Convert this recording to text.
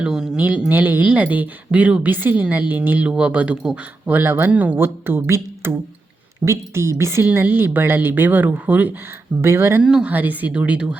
ನೆಲೆಯಿಲ್ಲದೆ ಬಿರು ಬಿಸಿಲಿನಲ್ಲಿ ನಿಲ್ಲುವ ಬದುಕು. ಹೊಲವನ್ನು ಒತ್ತು ಬಿತ್ತಿ ಬಿಸಿಲಿನಲ್ಲಿ ಬಳಲಿ ಬೆವರನ್ನು ಹರಿಸಿ ದುಡಿದು.